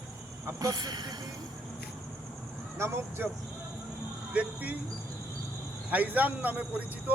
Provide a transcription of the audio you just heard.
আব্বাস সিদ্দিকী নামক যে ব্যক্তি ভাইজান নামে পরিচিত।